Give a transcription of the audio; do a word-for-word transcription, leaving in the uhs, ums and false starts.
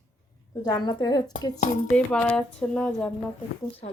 তো জান্নাতে আজকে চিনতেই পারা যাচ্ছে না, জান্নাত একদম।